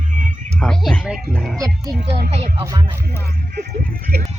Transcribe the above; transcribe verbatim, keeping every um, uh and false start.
ครับ ไม่เห็นเลย นะ เก็บจริงเกินขยับออกมาหน่อยพี่วา